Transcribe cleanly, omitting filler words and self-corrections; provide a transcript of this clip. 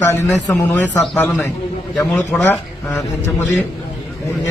आली नाही, समन्वय साधता आला नाही, त्यामुळे थोडा त्यांच्यामध्ये.